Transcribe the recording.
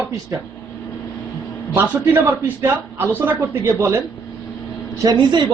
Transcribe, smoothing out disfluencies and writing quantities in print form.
পৃষ্ঠা, 62 নম্বর পৃষ্ঠা আলোচনা করতে গিয়ে বলেন, সে নিজেই।